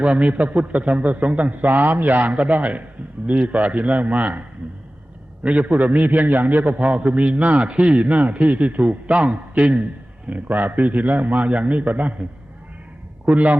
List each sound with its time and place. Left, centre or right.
0.0 s a man's voice: right
13.2 s a man's voice: right